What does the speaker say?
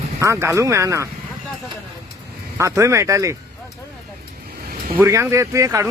आं, घालूंक मेळना. आं, थंय मेळटाली भुरग्यांक ते तुवें काडून.